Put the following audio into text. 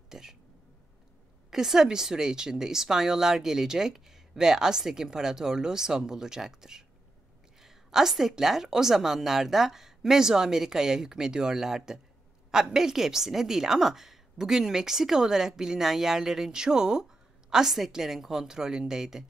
Kısa bir süre içinde İspanyollar gelecek ve Aztek İmparatorluğu son bulacaktır. Aztekler o zamanlarda Mezoamerika'ya hükmediyorlardı. Ha, belki hepsine değil ama bugün Meksika olarak bilinen yerlerin çoğu Azteklerin kontrolündeydi.